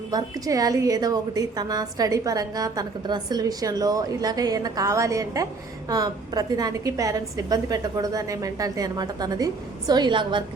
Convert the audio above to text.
Work చేయాలి ఏదో ఒకటి, తన స్టడీ పరంగా, తనకు డ్రెస్సుల విషయంలో ఇలాగ ఏమైనా కావాలి అంటే ప్రతిదానికి పేరెంట్స్ని ఇబ్బంది పెట్టకూడదు అనే మెంటాలిటీ అనమాట తనది. సో ఇలాగ వర్క్.